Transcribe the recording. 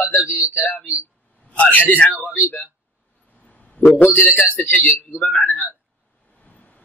تقدم في كلامي الحديث عن الربيبة، وقلت إذا كانت في الحجر، يقول ما معنى هذا؟